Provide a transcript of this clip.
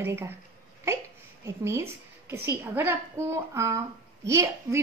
करेगा, right? It means कि सी अगर आपको ये।